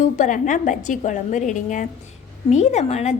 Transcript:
சூப்பரான பஜ்ஜி குழம்பு ரெடிங்க. மீதமான.